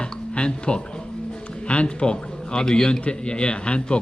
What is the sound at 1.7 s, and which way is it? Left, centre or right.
A man's voice, left.